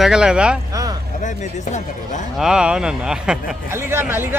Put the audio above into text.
తగలేదా? అదే మీ ఇస్లాం కదా. అవునన్నా. అలీగాన్.